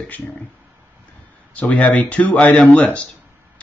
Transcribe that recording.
Dictionary. So we have a two-item list.